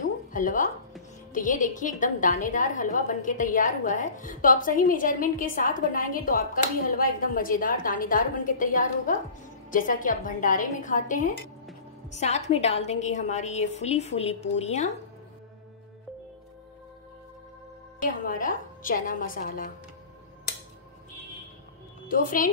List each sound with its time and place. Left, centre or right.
0.0 s a sound: left
1.3 s a woman's voice: left
18.2 s a woman's voice: left
22.0 s a woman's voice: left